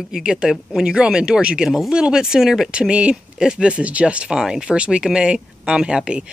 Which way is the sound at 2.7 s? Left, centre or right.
Centre.